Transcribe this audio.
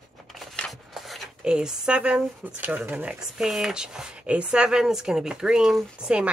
A7, let's go to the next page. A7 is going to be green, same